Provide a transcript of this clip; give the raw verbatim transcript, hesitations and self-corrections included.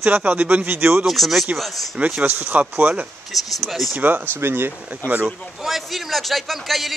Intérêt à faire des bonnes vidéos, donc le mec il va, le mec il va se foutre à poil. Qu'est-ce qui se passe? Et qui va se baigner avec Malo. Bon, un film là que j'aille pas me cailler les.